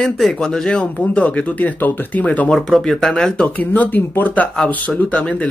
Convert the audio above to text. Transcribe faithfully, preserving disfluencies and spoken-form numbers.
Cuando llega un punto que tú tienes tu autoestima y tu amor propio tan alto que no te importa absolutamente.